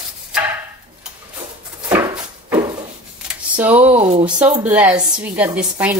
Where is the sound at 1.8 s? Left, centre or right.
Centre.